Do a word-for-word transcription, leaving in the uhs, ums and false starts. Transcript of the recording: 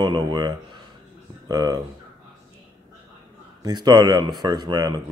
Nowhere. Uh, he started out in the first round of